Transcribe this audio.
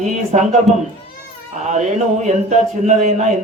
ఈ సంకల్పం, ఆ రేణువు ఎంత చిన్నదైనా.